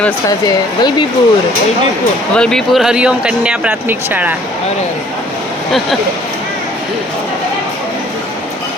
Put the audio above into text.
વ્યવસ્થા છે. વલભીપુર, વલભીપુર હરિઓમ કન્યા પ્રાથમિક શાળા. અરે.